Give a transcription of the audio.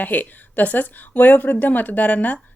आहे. तसंच वयोवृद्ध मतदारांना.